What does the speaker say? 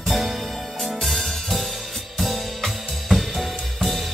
(no speech)